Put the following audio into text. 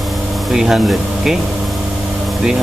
300. Okay?